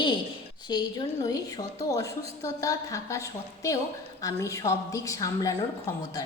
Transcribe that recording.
সেই জন্যই শত অসুস্থতা থাকা সত্ত্বেও আমি সব দিক সামলানোর ক্ষমতা।